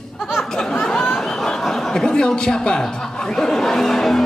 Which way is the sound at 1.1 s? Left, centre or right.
Centre.